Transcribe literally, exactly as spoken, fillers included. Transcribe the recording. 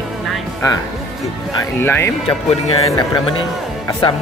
Lime. Ah, lime campur dengan apa nama ni? Asam.